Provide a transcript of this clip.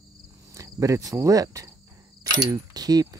But it's lit to keep